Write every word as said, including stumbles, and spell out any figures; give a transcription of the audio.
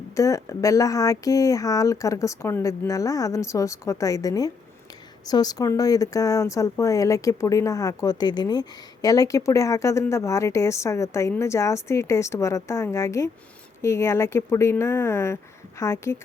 ಬೆಲ್ಲ ಹಾಕಿ ಹಾಲು ಕರಗಿಸ್ಕೊಂಡಿದ್ನಲ್ಲ, ಅದನ್ನು ಸೋಸ್ಕೋತಾ ಇದ್ದೀನಿ. ಸೋಸ್ಕೊಂಡು ಇದಕ್ಕೆ ಒಂದು ಸ್ವಲ್ಪ ಏಲಕ್ಕಿ ಪುಡಿನ ಹಾಕೋತಿದ್ದೀನಿ. ಏಲಕ್ಕಿ ಪುಡಿ ಹಾಕೋದ್ರಿಂದ ಭಾರಿ ಟೇಸ್ಟ್ ಆಗುತ್ತೆ, ಇನ್ನೂ ಜಾಸ್ತಿ ಟೇಸ್ಟ್ ಬರುತ್ತೆ. ಹಾಗಾಗಿ ಈಗ ಏಲಕ್ಕಿ ಪುಡಿನ ಹಾಕಿ.